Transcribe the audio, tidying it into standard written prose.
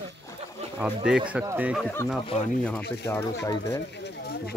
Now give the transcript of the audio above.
आप देख सकते हैं कितना पानी यहाँ पे चारों साइड है।